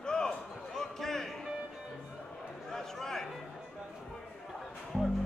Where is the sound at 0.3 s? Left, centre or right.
Centre.